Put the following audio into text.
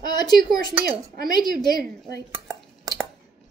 A two-course meal. I made you dinner. Like.